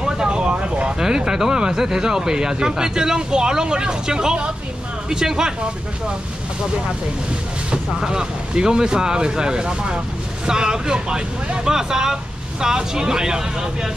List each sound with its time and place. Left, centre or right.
0.0 s vehicle: centre
0.9 s speech: centre
7.7 s speech: centre